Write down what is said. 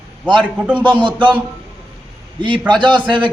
వారి కుటుంబం మొత్తం ఈ ప్రజాసేవ.